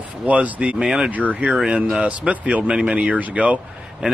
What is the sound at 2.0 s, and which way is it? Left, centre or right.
Speech, right.